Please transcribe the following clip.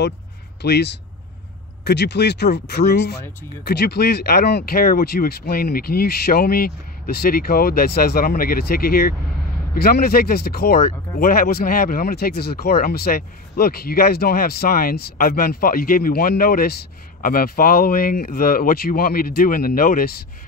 Please? Could you please prove? Could you please? I don't care what you explain to me. Can you show me the city code that says that I'm going to get a ticket here? Because I'm going to take this to court. Okay. What's going to happen is I'm going to take this to court. I'm going to say, look, you guys don't have signs. You gave me one notice. I've been following what you want me to do in the notice.